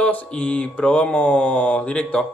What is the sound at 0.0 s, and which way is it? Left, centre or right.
Speech, left.